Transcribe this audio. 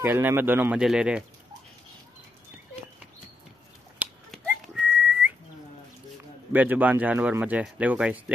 खेलने में दोनों मजे ले रहे। बेजुबान जानवर मजे। देखो गाइस।